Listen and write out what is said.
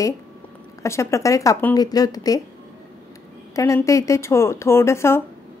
अशा प्रकारे कापून घेतले होते ते. त्यानंतर इथे थोडंसं.